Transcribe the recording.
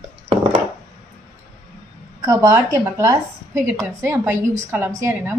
कभार टेम्पार ग्लास फैग्रोथोंसै, ओमफ्राय इउस खालामसै आरोना।